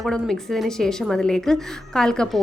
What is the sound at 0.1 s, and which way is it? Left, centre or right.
A woman's voice, centre.